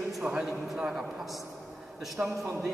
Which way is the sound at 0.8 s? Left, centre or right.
Centre.